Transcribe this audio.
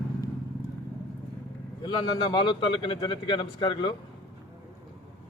ಎಲ್ಲ ನನ್ನ ಮಾಲೂರು ತಾಲೂಕಿನ ಜನತೆಗೆ ನಮಸ್ಕಾರಗಳು.